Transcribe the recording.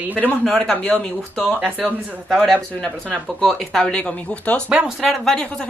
Esperemos no haber cambiado mi gusto hace 2 meses hasta ahora. Soy una persona poco estable con mis gustos. Voy a mostrar varias cosas que